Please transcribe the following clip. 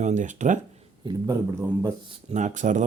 ಒಂದು ಎಕ್ಸ್ಟ್ರಾ ಇಲ್ಲಿ ಬರ್ದ್ಬಿಡ್ದು 9 4000.